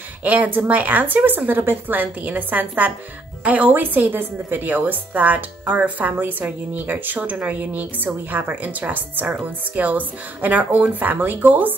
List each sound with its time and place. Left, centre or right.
0.2 s a woman's voice: right